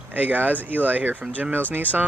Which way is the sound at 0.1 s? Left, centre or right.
Right.